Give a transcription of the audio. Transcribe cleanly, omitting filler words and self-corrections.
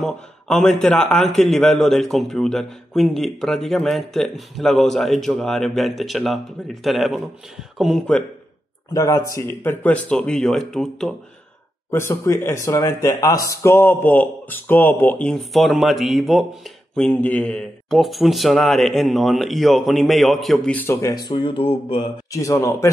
Aumenterà anche il livello del computer, quindi praticamente la cosa è giocare, ovviamente c'è l'app per il telefono. Comunque ragazzi, per questo video è tutto. Questo qui è solamente a scopo informativo, quindi può funzionare e non. Io con i miei occhi ho visto che su YouTube ci sono